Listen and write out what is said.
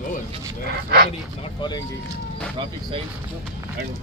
There are so many not following the traffic signs and.